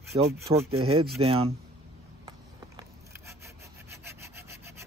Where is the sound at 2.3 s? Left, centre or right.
Centre.